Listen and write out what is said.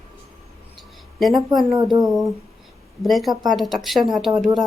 ನೆನಪು ಅನ್ನೋದು ಬ್ರೇಕಪ್ ಆದ ತಕ್ಷಣ ಅಥವಾ ದೂರ.